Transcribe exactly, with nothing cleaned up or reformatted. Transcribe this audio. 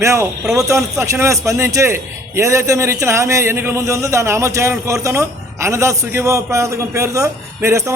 మేము ప్రభుత్వాన్ని తక్షణమే స్పందించి ఏదైతే మీరు ఇచ్చిన హామీ ఎన్నికల ముందు ఉందో దాన్ని అమలు చేయాలని కోరుతాను. అన్నదాత సుఖీభవ పథకం పేరుతో మీరు ఇస్తాం.